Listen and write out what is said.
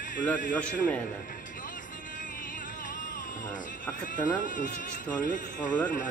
Ular yoshirmaydi. Haqiqatdan ham o'zbekistonlik fuqarolar.